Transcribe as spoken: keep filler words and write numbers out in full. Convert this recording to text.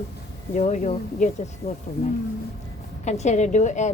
Jo, jo, jättesvårt för mig. Mm. Kanske du är.